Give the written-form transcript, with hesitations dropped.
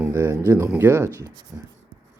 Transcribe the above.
이제 넘겨야지.